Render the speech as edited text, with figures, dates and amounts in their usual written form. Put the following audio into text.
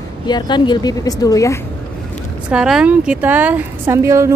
Biarkan Gilby pipis dulu ya. Sekarang kita sambil